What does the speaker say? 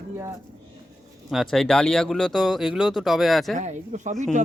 আচ্ছা, এই ডালিয়াগুলো তো, এগুলোও তো টবে আছে। হ্যাঁ, এগুলো সবই।